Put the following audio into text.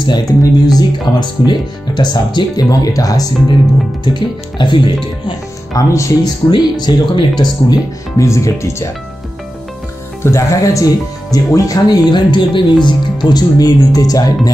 নেয়, তেমনি মিউজিক আমার স্কুলে একটা সাবজেক্ট এবং এটা higher secondary board থেকে অ্যাফিলিয়েটেড। আমি সেই স্কুলেই, সেই রকমই একটা স্কুলে মিউজিকের টিচার। তো দেখা গেছে যে ওইখানে 11-12-এ মিউজিক প্রচুর মেয়ে নিতে চায়।